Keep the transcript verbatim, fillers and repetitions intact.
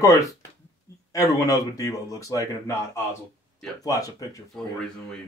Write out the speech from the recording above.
Of course, everyone knows what Devo looks like, and if not, Oz will Yep. flash a picture for you. The reason we